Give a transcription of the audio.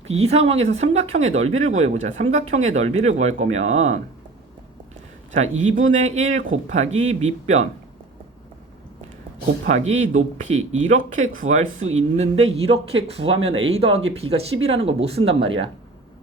이 상황에서 삼각형의 넓이를 구해보자. 삼각형의 넓이를 구할 거면 자, 2분의 1 곱하기 밑변 곱하기 높이 이렇게 구할 수 있는데, 이렇게 구하면 a 더하기 b가 10이라는 걸 못 쓴단 말이야.